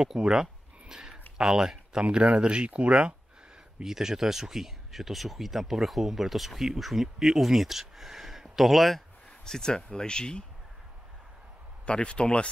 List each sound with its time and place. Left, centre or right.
0.0 s a sound: centre
1.4 s speech: centre
2.0 s speech: right
3.8 s speech: centre
9.4 s speech: centre
11.8 s speech: left